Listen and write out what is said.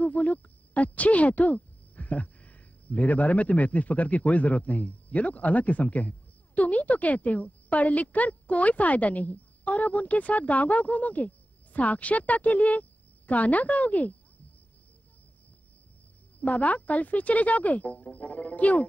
वो लोग अच्छे हैं तो। मेरे बारे में तुम्हें इतनी फिक्र की कोई जरूरत नहीं, ये लोग अलग किस्म के हैं। तुम ही तो कहते हो पढ़ लिख कर कोई फायदा नहीं, और अब उनके साथ गांव गांव घूमोगे, साक्षरता के लिए गाना गाओगे। बाबा कल फिर चले जाओगे? क्यों?